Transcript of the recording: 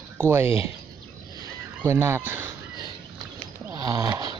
กล้วยนาค